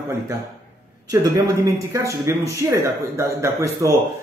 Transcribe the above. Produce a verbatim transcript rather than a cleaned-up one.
Qualità. Cioè dobbiamo dimenticarci, dobbiamo uscire da, da, da questo.